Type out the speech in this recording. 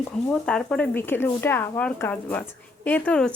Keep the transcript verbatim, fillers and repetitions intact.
ঘুমো, তারপরে বিকেলে উঠে আবার কাজ বাজ, এ তো রোজ।